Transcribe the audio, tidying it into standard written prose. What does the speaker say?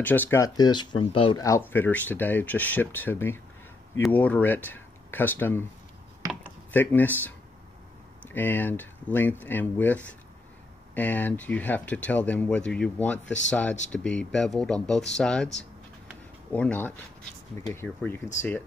I just got this from Boat Outfitters today. It just shipped to me. You order it custom thickness and length and width, and you have to tell them whether you want the sides to be beveled on both sides or not. Let me get here where you can see it.